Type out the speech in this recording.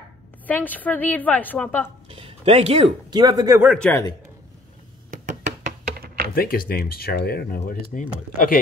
Thanks for the advice, Wumpa. Thank you. Keep up the good work, Charlie. I think his name's Charlie. I don't know what his name was. Okay,